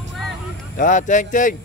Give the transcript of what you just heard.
Ya, ceng, ceng.